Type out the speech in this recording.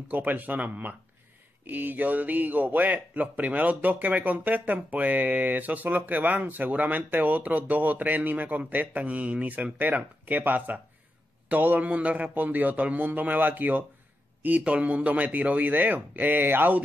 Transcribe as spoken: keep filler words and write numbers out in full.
Personas más. Y yo digo, pues, los primeros dos que me contesten, pues esos son los que van. Seguramente otros dos o tres ni me contestan y ni se enteran. ¿Qué pasa? Todo el mundo respondió, todo el mundo me vaqueó y todo el mundo me tiró video, eh, audio.